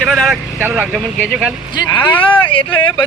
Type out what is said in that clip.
કેટલા દાડા ચાલુ રાખજો, મને કહેજો ખાલી. હા, એટલે એ.